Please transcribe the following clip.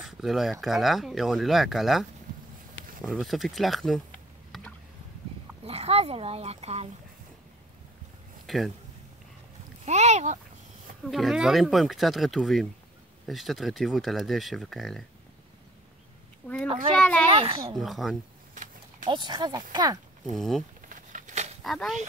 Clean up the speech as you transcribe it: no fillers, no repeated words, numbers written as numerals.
זה לא היה קל, אה? ירון, זה לא היה קל, אה? אבל בסוף הצלחנו. לך זה לא היה קל. כן. היי, כי הדברים פה הם קצת רטובים. יש קצת רטיבות על הדשא וכאלה. וזה מקשה על האש. נכון. אש חזקה. אבא.